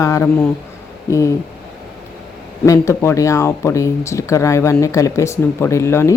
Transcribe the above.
కారము, ఈ మెంతి పొడి, ఆవు పొడి, జీలకర్ర ఇవన్నీ కలిపేసిన పొడిల్లోని.